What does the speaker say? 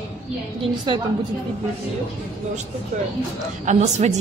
Я не знаю, там будет видно или нет, но что-то. Оно с.